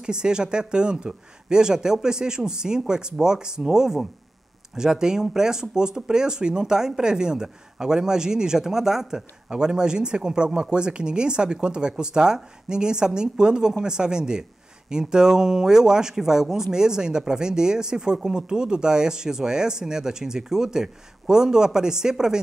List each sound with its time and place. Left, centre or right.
0.0 s speech: centre